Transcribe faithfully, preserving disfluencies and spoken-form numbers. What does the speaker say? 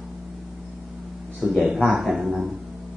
ส่วนใหญ่พลาดกันทั้งนั้น